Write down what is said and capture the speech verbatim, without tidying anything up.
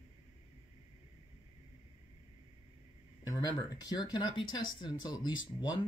And remember, a cure cannot be tested until at least one